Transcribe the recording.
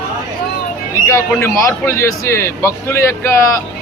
ఇంకా కొన్ని మార్పులు చేసి భక్తుల యొక్క